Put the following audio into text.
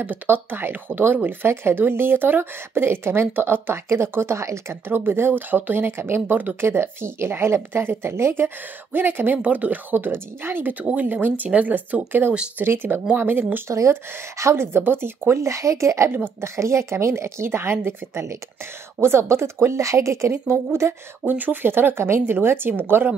بتقطع الخضار والفاكهة دول ليه يا ترى؟ بدأت كمان تقطع كده قطع الكنتالوب ده وتحطه هنا كمان برضو كده في العلب بتاعة التلاجة، وهنا كمان برضو الخضرة دي. يعني بتقول لو انت نازلة السوق كده واشتريتي مجموعة من المشتريات حاولي تظبطي كل حاجة قبل ما تدخليها كمان أكيد عندك في التلاجة. وظبطت كل حاجة كانت موجودة. ونشوف يا ترى كمان دلوقتي مجرد.